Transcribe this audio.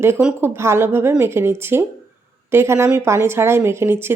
দেখুন খুব ভালোভাবে মেখে নিচ্ছি। তো এখানে আমি পানি ছাড়াই মেখে নিচ্ছি।